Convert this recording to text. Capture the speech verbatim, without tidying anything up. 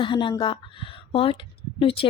అసహనంగా. వాట్? నువ్వు.